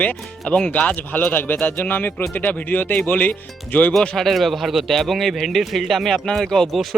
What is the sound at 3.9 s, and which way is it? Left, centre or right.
Speech, centre.